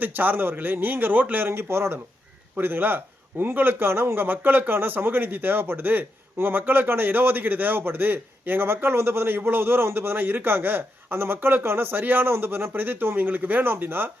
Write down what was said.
சார்ந்தவர்களே, நீங்க ரோட்ல இறங்கி போராடணும். புரியுதுங்களா? உங்களுக்கான உங்க மக்களுக்கான சமூக நீதி தேவைப்படுது, உங்க மக்களுக்கான இடஒதுக்கீடு தேவைப்படுது. எங்க மக்கள் வந்து பார்த்தீங்கன்னா இவ்வளவு தூரம் வந்து பார்த்தீங்கன்னா இருக்காங்க, அந்த மக்களுக்கான சரியான வந்து பார்த்தீங்கன்னா பிரதித்துவம் எங்களுக்கு வேணும் அப்படின்னா.